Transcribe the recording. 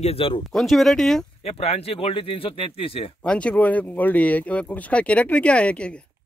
जरूर। कौन सी वैरायटी है? ये प्रांची गोल्डी 333 है। प्रांची गोल्डी है। उसका कैरेक्टर क्या है?